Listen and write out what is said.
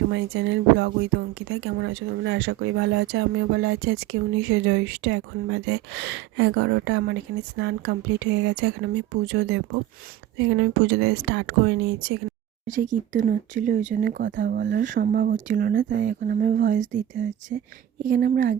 To my channel vlog with Ankita. কেমন আছো তোমরা? আশা করি ভালো আছো, আমিও ভালো আছি। আজকে 19শে জ্যৈষ্ঠ, এখন বাজে 11টা। আমার এখানে স্নান কমপ্লিট হয়ে গেছে, এখন আমি পুজো দেবো। তো এখানে আমি পুজো দেওয়া স্টার্ট করে নিয়েছি। এখানে সে কীর্তন হচ্ছিলো, ওই জন্য কথা বলার সম্ভব হচ্ছিলো না, তাই এখন আমার ভয়েস দিতে হচ্ছে। এখানে আমরা।